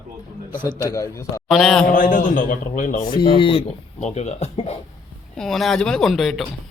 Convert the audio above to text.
Set. മോനെ. Butterfly ഉണ്ടാവും, നോക്കിയതാ. മോനെ അജ്മൽ കൊണ്ടുപോയിട്ടോ.